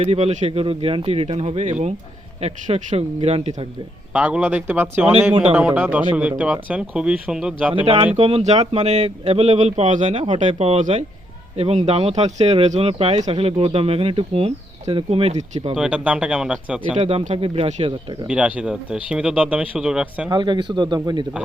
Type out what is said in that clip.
যদি বলে সে গরুর গ্যারান্টি রিটার্ন হবে এবং 100 100 গ্যারান্টি থাকবে। পাগুলা দেখতে পাচ্ছি অনেক মোটা মোটা, দর্শক দেখতে পাচ্ছেন খুবই সুন্দর জাতে, মানে এটা আনকমন জাত, মানে অ্যাভেলেবল পাওয়া যায় না, হঠাৎ পাওয়া যায় এবং দামও থাকছে রিজনেবল প্রাইস। আসলে গরুর দাম এখন একটু কম, সেটা কমে দিচ্ছি পাবো। তো এটার দামটা কেমন রাখতে চাচ্ছেন? এটার দাম থাকবে 82,000 টাকা। 82,000 টাকা। সীমিত দরদামের সুযোগ রাখছেন, হালকা কিছু দরদাম করে নিতে পারবেন।